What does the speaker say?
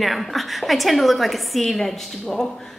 I tend to look like a sea vegetable.